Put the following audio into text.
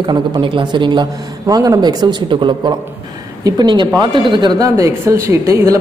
கணக்கு பண்ணிக்கலாம். சரிங்களா? வாங்க நம்ம எக்ஸல் ஷீட்டுக்குள்ளே போகலாம். இப்போ நீங்கள் பார்த்துட்டு இருக்கிறது அந்த எக்ஸல் ஷீட்டு. இதில்